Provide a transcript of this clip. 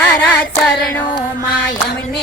તારા ચરણોમાં અમને.